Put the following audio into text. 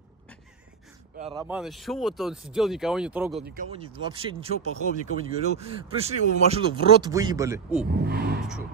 А Роман еще вот он сидел, никого не трогал, никого не, вообще ничего плохого никому не говорил. Пришли его в машину, в рот выебали. О, ты чё?